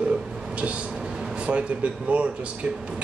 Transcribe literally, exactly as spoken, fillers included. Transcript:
Uh, just fight a bit more, just keep.